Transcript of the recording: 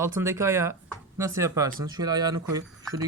Altındaki ayağı nasıl yaparsınız? Şöyle ayağını koyup şunu.